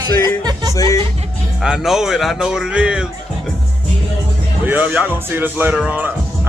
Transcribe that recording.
See, I know it. I know what it is. But yeah, y'all gonna see this later on.